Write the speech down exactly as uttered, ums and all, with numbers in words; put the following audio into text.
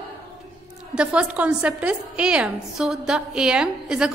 The first concept is A M. So the A M is a